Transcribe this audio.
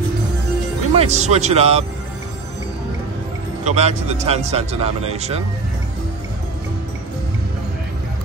We might switch it up. Go back to the 10-cent denomination.